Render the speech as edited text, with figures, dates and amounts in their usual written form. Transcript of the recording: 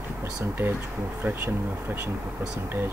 Percentage को fraction में, fraction को परसेंटेज।